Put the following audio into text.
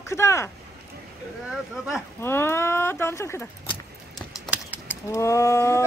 크다. 와, 또 엄청 크다. 와.